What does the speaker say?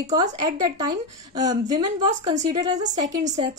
Because at that time women was considered as a second sex.